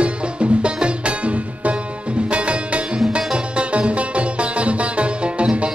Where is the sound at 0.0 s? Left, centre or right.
Right.